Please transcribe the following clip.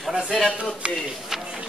Buonasera a tutti.